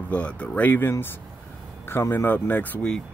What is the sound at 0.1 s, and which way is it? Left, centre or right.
Speech, centre.